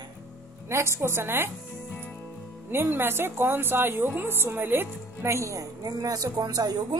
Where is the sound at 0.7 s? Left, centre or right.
Right.